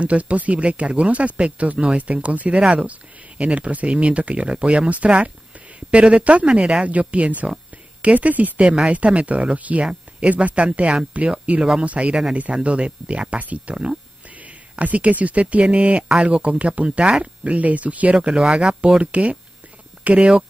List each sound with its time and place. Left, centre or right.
0.0 s speech: right
18.4 s speech: centre
18.9 s speech: right